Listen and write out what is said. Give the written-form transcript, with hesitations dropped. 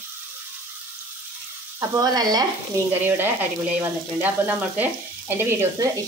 അപ്പോൾ നല്ല മീൻകറിയുടെ അടിപൊളിയായി വന്നിട്ടുണ്ട്. അപ്പോൾ നമുക്ക് എന്റെ വീഡിയോസ്.